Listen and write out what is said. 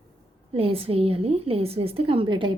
Lay's వేయాలి. Lay's వేస్తే complete అయిపోయింది.